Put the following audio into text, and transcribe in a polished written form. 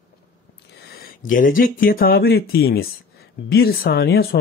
Gelecek diye tabir ettiğimiz bir saniye sonra.